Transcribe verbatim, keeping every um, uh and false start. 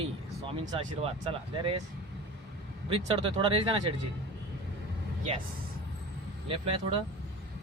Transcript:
स्वामींचा आशीर्वाद. चला, द्या रेस. ब्रिज चढतोय, थोडा रेस द्या ना शेटजी. येस, लेफ्टला आहे थोडं.